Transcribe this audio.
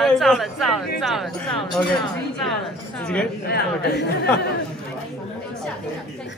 照了，照了，照了，照了，照了，照了。 Is it good? Okay.